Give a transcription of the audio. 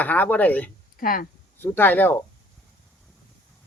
หาบ่ได้ ค่ะ สุดท้ายแล้ว